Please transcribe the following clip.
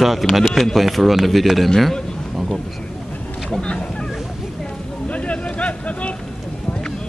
Talking, I depend on you for run the video them, yeah? I'll go. Come.